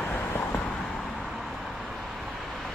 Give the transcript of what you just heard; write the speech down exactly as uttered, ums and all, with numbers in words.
(no speech)